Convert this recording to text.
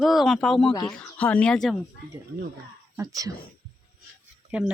গো আমার পাও মা কি হ নিয়ে যাবো। আচ্ছা, কেমন?